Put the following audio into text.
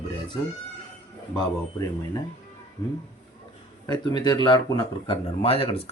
बाबऱ्याचं बाबा प्रेम आहे ना, हं? काय तुम्ही तर लाड कोणाकडे करणार? माझ्याकडेच.